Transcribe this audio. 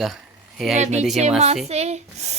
हे आहेत नदीचे मासे.